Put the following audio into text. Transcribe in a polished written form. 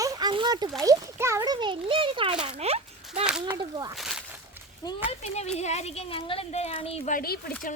അങ്ങോട്ട് പോയി. ഇത് അവിടെ വലിയൊരു കാടാണ്. ദാ അങ്ങോട്ട് പോവാം. നിങ്ങൾ പിന്നെ വിചാരിക്കും ഞങ്ങൾ എന്തിനാണ് ഈ വടി പിടിച്ചോണ്ട്.